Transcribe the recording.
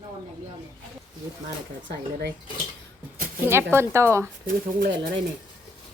นอนอย่างเดียวเนี่ย หยิบมาแล้วก็ใส่เลยได้ กินแอปเปิลต่อ ถือถุงเล่นแล้วได้นี่